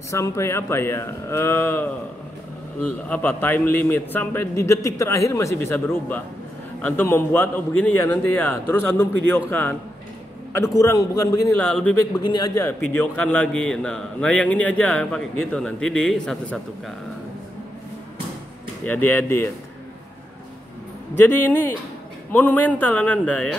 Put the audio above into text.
Sampai apa ya? Time limit, sampai di detik terakhir masih bisa berubah. Antum membuat, oh begini ya nanti ya, terus antum videokan. Aduh kurang, bukan beginilah, lebih baik begini aja, videokan lagi. Nah yang ini aja yang pakai gitu, nanti disatu-satukan. Ya diedit. Jadi ini monumental Ananda ya.